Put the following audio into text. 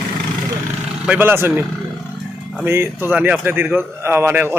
ভাই, ভালা আছইন নি? আমি তো জানি আপনে দীর্ঘ মানে।